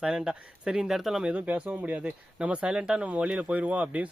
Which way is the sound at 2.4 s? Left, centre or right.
Right.